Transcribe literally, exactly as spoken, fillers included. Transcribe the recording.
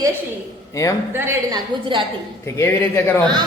દેશી. એમ. દરેડના ગુજરાતી. ઠીક, એવી રીતે કરો.